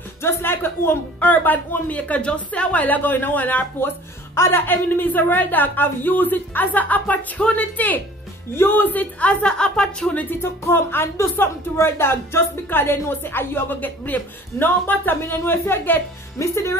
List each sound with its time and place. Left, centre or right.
0.2 s speech: left
9.2 s a woman's voice: left
9.5 s speech: centre
10.4 s a woman's voice: left
16.3 s speech: left